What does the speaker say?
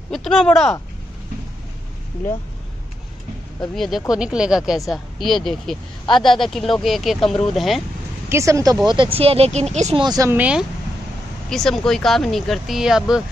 इतना बड़ा। लो अब ये देखो निकलेगा कैसा। ये देखिए आधा आधा किलो के एक एक अमरूद हैं। किस्म तो बहुत अच्छी है, लेकिन इस मौसम में किस्म कोई काम नहीं करती। अब।